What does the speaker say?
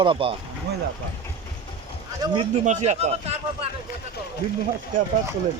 আপা। মহিলা আপা, বিন্দু মাসি আপা, বিন্দু মাসি আপা চলেন।